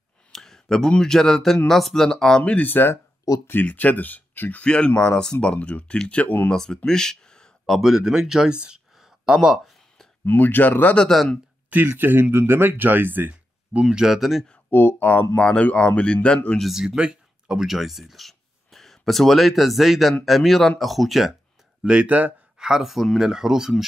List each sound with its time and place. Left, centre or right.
0.3 s speech: centre
2.4 s speech: left
3.3 s speech: left
3.6 s speech: left
6.5 s speech: centre
7.6 s speech: centre
10.2 s speech: left
11.1 s speech: centre
11.7 s speech: right
13.8 s speech: centre
14.7 s speech: left; by 16.3 s centre
16.5 s speech: centre
21.8 s speech: centre
22.6 s speech: centre